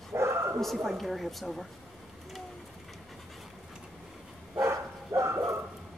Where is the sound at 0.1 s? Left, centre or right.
Right.